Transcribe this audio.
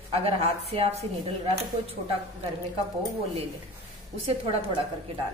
अगर हाथ से आपसे नहीं डल रहा तो कोई छोटा घर में कप हो वो ले ले, उसे थोड़ा थोड़ा करके डाल।